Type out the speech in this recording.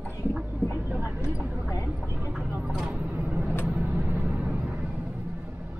Continuez sur avenue de Lorraine, P83.